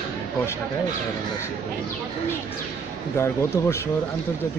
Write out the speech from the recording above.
ক শাখায় সারা বাংলাদেশে। কিন্তু আর গত বছর আন্তর্জাতিক।